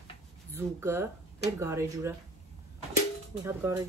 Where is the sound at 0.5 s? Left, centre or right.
Centre.